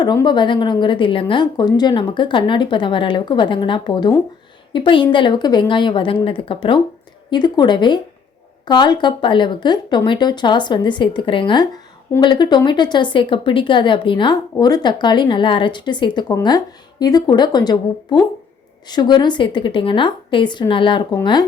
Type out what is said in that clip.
ரொம்ப வதங்கணுங்கிறது இல்லைங்க, கொஞ்சம் நமக்கு கண்ணாடி பதம் வர அளவுக்கு வதங்கினா போதும். இப்போ இந்த அளவுக்கு வெங்காயம் வதங்கினதுக்கப்புறம் இது கூடவே 1/4 கப் அளவுக்கு டொமேட்டோ சாஸ் வந்து சேர்த்துக்கிறேங்க. உங்களுக்கு டொமேட்டோ சாஸ் சேர்க்க பிடிக்காது அப்படின்னா ஒரு தக்காளி நல்லா அரைச்சிட்டு சேர்த்துக்கோங்க. இது கூட கொஞ்சம் உப்பும் சுகரும் சேர்த்துக்கிட்டிங்கன்னா டேஸ்ட்டு நல்லா இருக்குங்க.